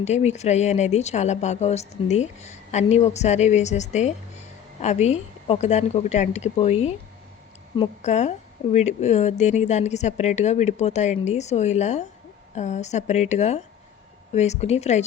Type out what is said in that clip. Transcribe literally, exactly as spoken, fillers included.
అంటే మీకు ఫ్రై అనేది చాలా బాగా వస్తుంది. అన్నీ ఒకసారి వేసేస్తే అవి ఒకదానికొకటి అంటికిపోయి ముక్క విడి దేనికి దానికి సపరేట్గా విడిపోతాయండి. సో ఇలా సపరేట్గా వేసుకుని ఫ్రై.